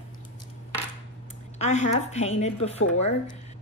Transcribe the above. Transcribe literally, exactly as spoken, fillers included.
I have painted before.